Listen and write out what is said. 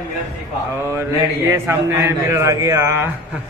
और ये सामने मिरर आ गया।